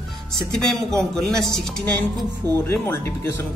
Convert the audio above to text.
ସେଥିପାଇଁ ମୁଁ କ'ଣ କଲି ନା 69କୁ 4ରେ ମଲ୍ଟିପ୍ଲିକେସନ୍।